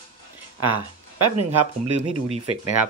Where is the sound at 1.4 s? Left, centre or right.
Right.